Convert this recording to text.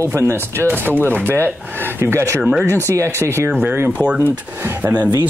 Open this just a little bit. You've got your emergency exit here, very important. And then these